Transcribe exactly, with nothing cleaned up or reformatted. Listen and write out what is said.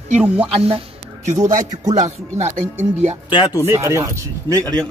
Irin wa'annan ki zo za ki kula su, ina ɗan Indiya. Ɗaya to me ƙaryan a ci? Me ƙaryan?